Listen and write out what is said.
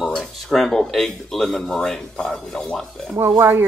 Meringue, scrambled egg lemon meringue pie. We don't want that. Well, while you're